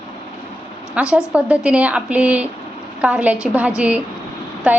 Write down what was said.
अशाच पद्धतीने आपली कारल्याची भाजी तयार.